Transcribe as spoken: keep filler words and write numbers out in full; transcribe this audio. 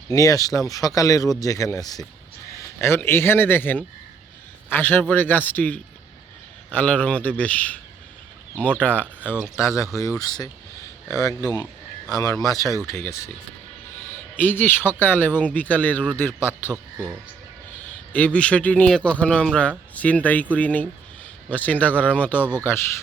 নিয়ে আসলাম সকালের রোদ যেখানে আছে। এখন এখানে দেখেন, আসার পরে গাছটি আল্লাহর রহমতে বেশ মোটা এবং তাজা হয়ে উঠছে এবং একদম আমার মাচায় উঠে গেছে। এই যে সকাল এবং বিকালের রোদের পার্থক্য, এই বিষয়টি নিয়ে কখনো আমরা চিন্তাই করি নেই বা চিন্তা করার মতো অবকাশ।